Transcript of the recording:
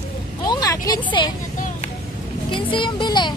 Oo nga, 15. 15 yung bili.